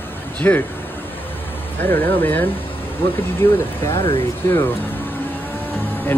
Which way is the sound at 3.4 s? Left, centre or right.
Left.